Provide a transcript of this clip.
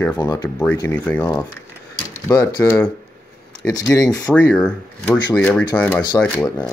Careful not to break anything off. But it's getting freer virtually every time I cycle it now.